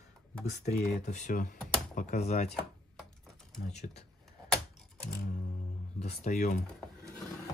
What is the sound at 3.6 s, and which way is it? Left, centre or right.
Speech, left.